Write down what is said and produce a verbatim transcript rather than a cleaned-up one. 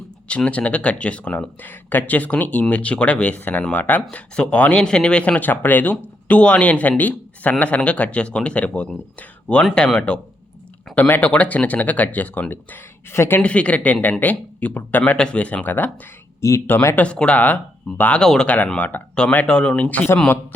చిన్న చిన్నగా కట్ చేసుకున్నాను. కట్ చేసుకుని ఈ మిర్చి కూడా వేస్తాను అనమాట. సో ఆనియన్స్ ఎన్ని వేసానో చెప్పలేదు. టూ ఆనియన్స్ అండి, సన్న సన్నగా కట్ చేసుకోండి, సరిపోతుంది. One tomato, tomato కూడా చిన్న చిన్నగా కట్ చేసుకోండి. సెకండ్ సీక్రెట్ ఏంటంటే, ఇప్పుడు టొమాటోస్ వేసాం కదా, ఈ టొమాటోస్ కూడా బాగా ఉడకాలన్నమాట. టొమాటోలో నుంచి రసం మొత్తం.